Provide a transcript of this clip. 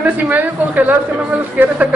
Mes y medio congelados que no me los quieres sacar.